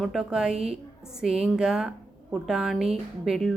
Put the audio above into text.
ಟೊಮೊಟೊಕಾಯಿ, ಶೇಂಗಾ, ಪುಟಾಣಿ, ಬೆಳ್ಳುಳ್ಳಿ.